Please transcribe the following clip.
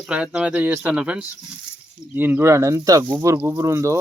ప్రయత్నం అయితే చేస్తాను ఫ్రెండ్స్. దీన్ని చూడండి ఎంత గుబురు గుబురు ఉందో.